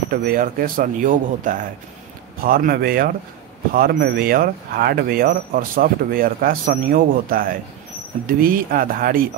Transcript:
Software के संयोग होता है। फर्मवेयर, हार्डवेयर और सॉफ्टवेयर का संयोग होता है। द्विआधारी।